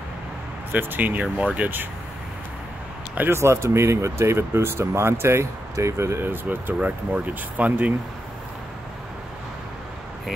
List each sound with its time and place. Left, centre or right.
0.7 s speech: right
3.3 s speech: right